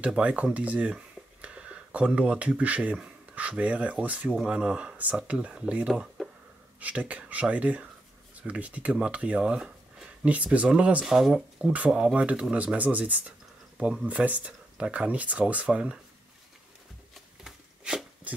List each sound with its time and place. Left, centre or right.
0.0 s speech: centre
11.6 s speech: centre
17.1 s shuffling cards: centre